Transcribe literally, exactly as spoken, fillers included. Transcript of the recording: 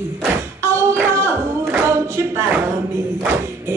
Oh Lord, won't you buy me?